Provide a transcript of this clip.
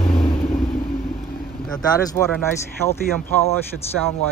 Now that is what a nice healthy Impala should sound like.